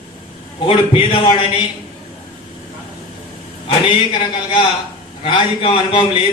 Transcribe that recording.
ఒకడు పేదవాడని, అనేక రకాలుగా రాజకీయ అనుభవం లేదు.